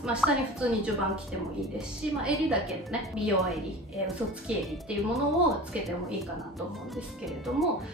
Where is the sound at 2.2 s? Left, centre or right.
Centre.